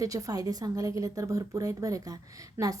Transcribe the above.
त्याचे फायदे सांगायला गेले तर भरपूर आहेत बरं का.